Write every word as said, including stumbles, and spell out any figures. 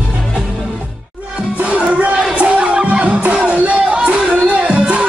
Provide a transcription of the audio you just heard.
To the right, to the right, to the left, to the left.